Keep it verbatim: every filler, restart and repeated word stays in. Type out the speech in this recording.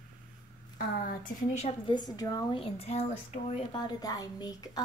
Uh, to finish up this drawing and tell a story about it that I make up.